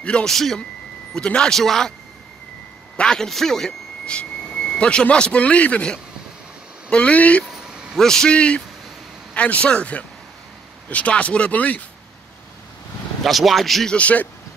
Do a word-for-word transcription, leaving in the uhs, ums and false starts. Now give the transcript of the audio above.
You don't see him with the natural eye, but I can feel him. But you must believe in him. Believe, receive, and serve him. It starts with a belief. That's why Jesus said,